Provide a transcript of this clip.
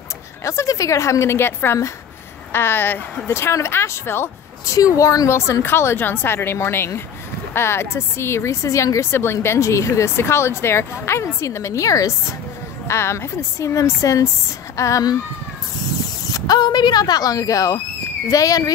I also have to figure out how I'm gonna get from the town of Asheville to Warren Wilson College on Saturday morning to see Reese's younger sibling, Benji, who goes to college there. I haven't seen them in years. I haven't seen them since, oh, maybe not that long ago. They and